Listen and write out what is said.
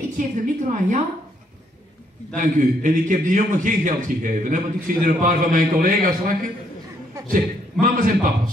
Ik geef de micro aan jou. Dank u. En ik heb die jongen geen geld gegeven, hè, want ik zie er een paar van mijn collega's lachen. Zeg, mama's en papa's.